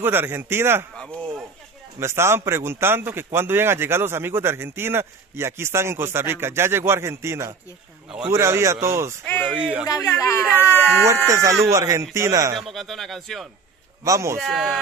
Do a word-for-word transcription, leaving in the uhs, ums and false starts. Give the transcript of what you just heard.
De Argentina. Vamos. Me estaban preguntando que cuándo iban a llegar los amigos de Argentina y aquí están en Costa Rica. Ya llegó Argentina. Pura vida a todos. Pura vida. Pura vida. Fuerte salud, Argentina. Vamos a cantar una canción. Vamos.